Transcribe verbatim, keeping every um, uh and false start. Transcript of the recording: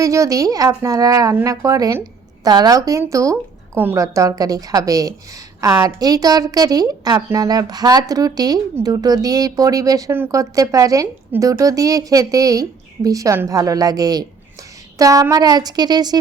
যদি আপনারা রান্না করেন, তারাও কিন্তু কুমড়োর তরকারি খাবে। আর এই তরকারি আপনারা ভাত রুটি দুটো দিয়েই পরিবেশন করতে পারেন, দুটো দিয়ে খেতেই ভীষণ ভালো লাগে। তো আমার আজকের রেসিপি।